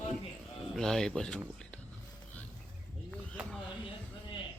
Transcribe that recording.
Jay Bajrangbali.